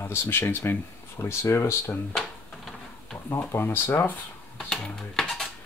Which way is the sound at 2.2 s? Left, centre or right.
Centre.